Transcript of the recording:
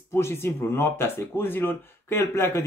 Pur și simplu noaptea secunzilor, că el pleacă.